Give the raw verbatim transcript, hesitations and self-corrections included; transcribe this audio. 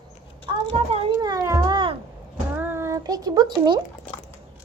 Abla benim arabam. Aa, peki bu kimin?